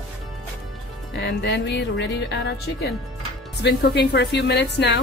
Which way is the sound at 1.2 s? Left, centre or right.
Left.